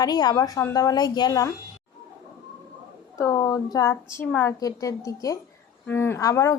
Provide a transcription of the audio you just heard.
আবার সন্ধ্যাবেলায় গেলাম। তো যাচ্ছি মার্কেটের দিকে, আবারও।